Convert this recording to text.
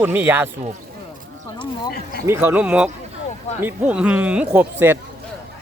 มียาสูบ ขนมมก มีข้าวนมมก มีผู้ครบเสร็จ